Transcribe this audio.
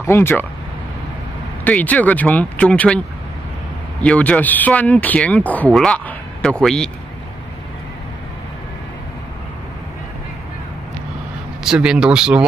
工者，对这个城中村有着酸甜苦辣的回忆。这边都是。